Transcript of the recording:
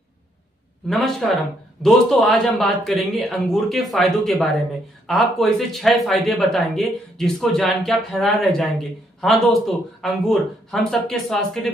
नमस्कारम दोस्तों, आज हम बात करेंगे अंगूर के फायदों के बारे में। आपको ऐसे 6 फायदे बताएंगे जिसको जान के आप हैरान रह जाएंगे। हाँ दोस्तों, अंगूर हम सबके स्वास्थ्य के लिए।